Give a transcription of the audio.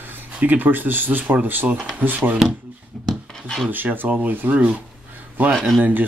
You could push this part of the shaft all the way through flat, and then just